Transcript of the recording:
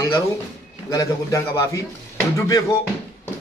Garuu galata guddaan qabaa fi duddubbee koo.